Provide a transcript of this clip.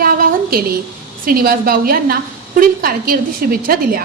आवाहन केले. श्रीनिवास भाऊ यांना पुढील कारकिर्दी शुभेच्छा दिल्या.